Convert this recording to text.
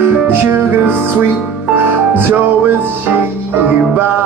Sugar sweet, so is she.